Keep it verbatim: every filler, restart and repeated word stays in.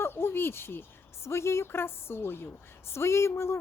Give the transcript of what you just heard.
У вічі своєю красою, своєю милуванням.